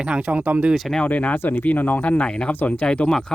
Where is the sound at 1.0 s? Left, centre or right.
Left.